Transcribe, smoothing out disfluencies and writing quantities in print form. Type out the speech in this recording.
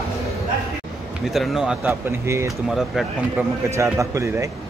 मित्रांनो, आता आपण हे तुम्हाला प्लॅटफॉर्म क्रमांक 4 दाखवलेलं आहे.